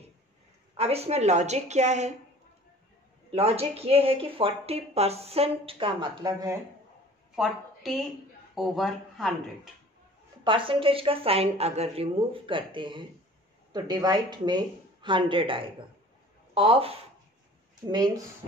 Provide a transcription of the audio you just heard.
अब इसमें लॉजिक क्या है? लॉजिक ये है कि 40% का मतलब है 40 ओवर 100। परसेंटेज का साइन अगर रिमूव करते हैं तो डिवाइड में 100 आएगा। Of means.